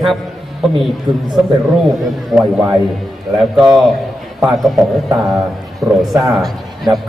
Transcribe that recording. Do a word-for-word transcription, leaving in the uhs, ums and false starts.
ครับบะหมี่กึ่งสำเร็จรูปไวๆแล้วก็ปลากระป๋องตาโรซ่านะครับ